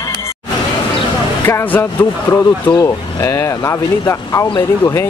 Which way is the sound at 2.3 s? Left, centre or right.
Left.